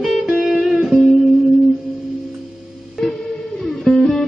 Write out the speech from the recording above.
(no speech)